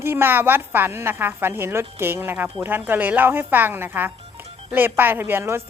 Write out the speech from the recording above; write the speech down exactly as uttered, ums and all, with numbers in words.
ที่มาวัดฝันนะคะ ฝันเห็นรถเก๋งนะคะ ผู้ท่านก็เลยเล่าให้ฟังนะคะ เลขป้ายทะเบียนรถ